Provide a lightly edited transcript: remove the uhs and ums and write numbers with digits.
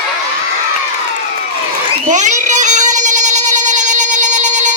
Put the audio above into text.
ಬೋಳಿರ.